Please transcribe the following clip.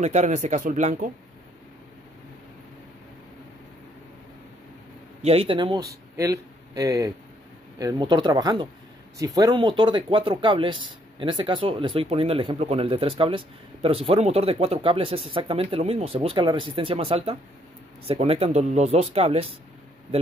Conectar en este caso el blanco. Y ahí tenemos el motor trabajando. Si fuera un motor de 4 cables, en este caso le estoy poniendo el ejemplo con el de 3 cables, pero si fuera un motor de 4 cables es exactamente lo mismo. Se busca la resistencia más alta, se conectan los dos cables.